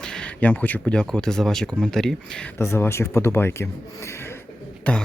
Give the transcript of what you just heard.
Я вам хочу подякувати за ваші коментарі та за ваші вподобайки. Так.